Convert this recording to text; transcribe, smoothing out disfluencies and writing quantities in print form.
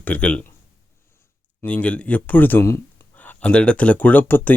நீங்கள் எப்பொழுதும் அந்த இடத்துல குழப்பத்தை